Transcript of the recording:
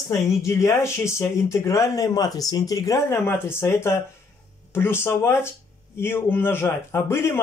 Не делящейся интегральной матрицы. Интегральная матрица – это плюсовать и умножать. А были